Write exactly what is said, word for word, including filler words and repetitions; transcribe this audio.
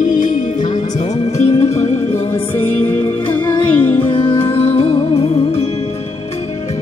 盼蒼天許我成佳偶。